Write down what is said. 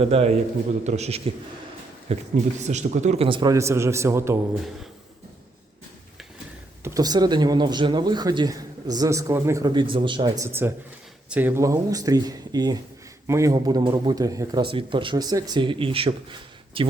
Виглядає як нібито трошечки, як нібито це штукатурка, насправді це вже все готово. Тобто всередині воно вже на виході, з складних робіт залишається це є благоустрій, і ми його будемо робити якраз від першої секції, і щоб ті